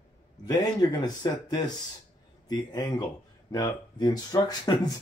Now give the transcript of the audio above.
Then you're going to set this, the angle. Now, the instructions